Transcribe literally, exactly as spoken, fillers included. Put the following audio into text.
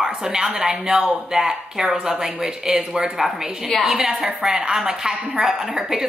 So now that I know that Carol's love language is words of affirmation, Yeah. even as her friend, I'm like hyping her up under her pictures.